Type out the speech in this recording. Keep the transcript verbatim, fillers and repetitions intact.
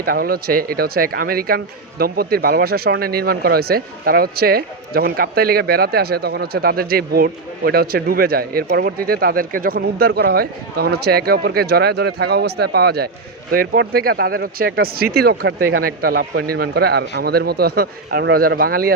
তাহলে হচ্ছে এটা হচ্ছে এক আমেরিকান দম্পতির ভালোবাসার স্মরণে নির্মাণ করা হয়েছে। তারা হচ্ছে যখন কাপ্তাই লেকে বেড়াতে আসে তখন হচ্ছে তাদের যে বোট ওইটা হচ্ছে ডুবে যায়। এর পরবর্তীতে তাদেরকে যখন উদ্ধার করা হয় তখন হচ্ছে একে অপরকে জড়ায় ধরে থাকা অবস্থায় পাওয়া যায়। তো এরপর থেকে তাদের হচ্ছে একটা স্মৃতি রক্ষার্থে এখানে একটা লাভ পয়েন্ট নির্মাণ করে। আর আমাদের মতো আমরা যারা বাঙালি।